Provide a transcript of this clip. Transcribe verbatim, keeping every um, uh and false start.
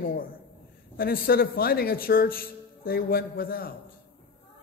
And instead of finding a church, they went without.